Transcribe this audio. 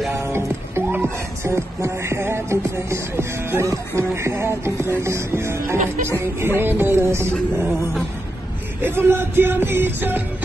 Down to my happy place, you're my happy place. I can't handle us now. If I'm lucky, I'll meet you.